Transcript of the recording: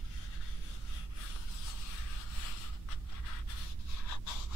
(no speech)